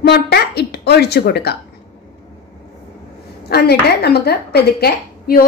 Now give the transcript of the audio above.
മുട്ട ഒഴിച്ചു കൊടുക്കാം. എന്നിട്ട് നമുക്ക് പെതുക്കെ.